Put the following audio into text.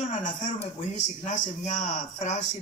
Αναφέρομαι πολύ συχνά σε μια φράση.